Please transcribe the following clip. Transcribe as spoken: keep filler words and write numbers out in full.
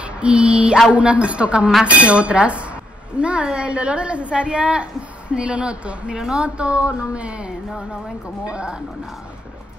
Y a unas nos toca más que otras. Nada, el dolor de la cesárea ni lo noto, ni lo noto, no me, no, no me incomoda, no nada, pero...